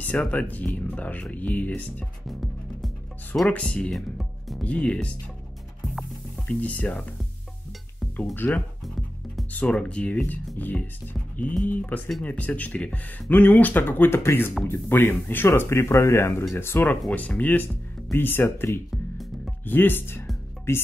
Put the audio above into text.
51 даже есть. 47 есть. 50 тут же. 49 есть. И последняя 54. Ну неужто какой-то приз будет? Блин, еще раз перепроверяем, друзья. 48 есть. 53 есть.